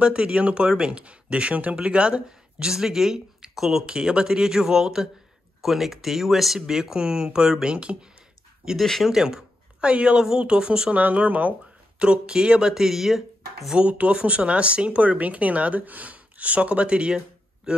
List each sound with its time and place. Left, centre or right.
0.0 s speech: centre
5.6 s speech: centre; by 8.0 s right
8.7 s speech: centre
9.1 s a woman's voice: centre
10.9 s speech: right
12.0 s speech: centre
13.7 s speech: right